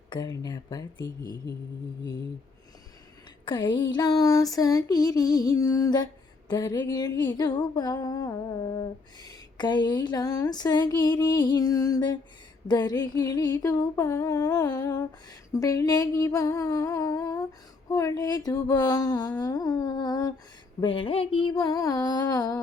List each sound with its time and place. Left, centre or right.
0.1 s humming: centre
3.4 s a sound: centre
3.9 s humming: centre